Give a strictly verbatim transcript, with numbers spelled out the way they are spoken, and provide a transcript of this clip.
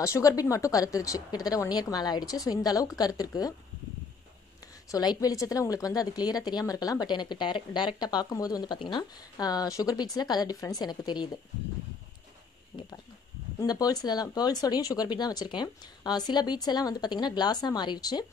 Sugar beat மட்டும் கருத்துருச்சு, கிட்டத்தட்ட one இயர்க்கு மேலே ஆயிடுச்சு. ஸோ இந்த அளவுக்கு கருத்துருக்கு. ஸோ லைட் வெளிச்சத்தில் உங்களுக்கு வந்து அது கிளியராக தெரியாமல் இருக்கலாம். பட் எனக்கு டைரக்ட் டைரெக்டாக பார்க்கும்போது வந்து பார்த்தீங்கன்னா சுகர் பீட்ஸில் கலர் டிஃப்ரென்ஸ் எனக்கு தெரியுது. இங்கே பாருங்கள், இந்த பேர்ல்ஸ்லாம் பேர்ல்ஸோடையும் சுகர் பீட் தான் வச்சுருக்கேன். சில பீட்ஸ் எல்லாம் வந்து பார்த்தீங்கன்னா கிளாஸாக மாறிடுச்சு.